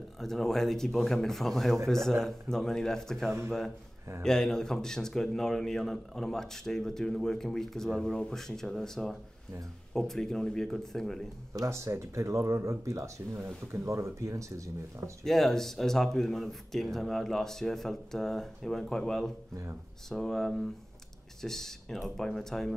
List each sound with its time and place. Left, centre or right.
0.2 s a man's voice: centre
11.5 s speech: right
15.2 s a man's voice: centre